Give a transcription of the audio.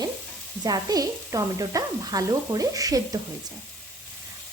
যাতে টমেটোটা ভালো করে সেদ্ধ হয়ে যায়।